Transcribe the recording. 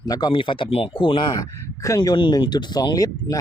แล้วก็มีไฟตัดหมอกคู่หน้า เครื่องยนต์ 1.2 ลิตรนะ